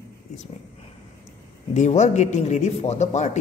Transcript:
इसमें. They were getting ready for the party.